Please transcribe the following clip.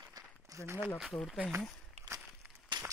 जंगल अब तोड़ते हैं।